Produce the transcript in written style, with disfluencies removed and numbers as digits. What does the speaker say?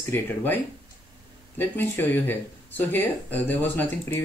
Created. Why? Let me show you here. So here there was nothing previous.